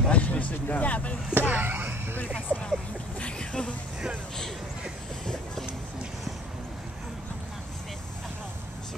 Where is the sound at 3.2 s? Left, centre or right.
Centre.